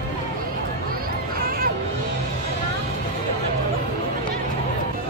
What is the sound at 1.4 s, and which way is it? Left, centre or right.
Music, right.